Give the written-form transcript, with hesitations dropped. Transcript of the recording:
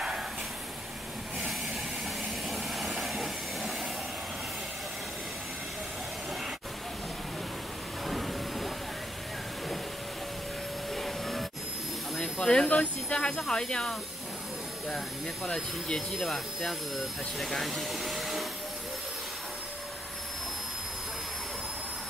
人工洗车还是好一点哦。对，里面放了清洁剂的吧，这样子才洗得干净。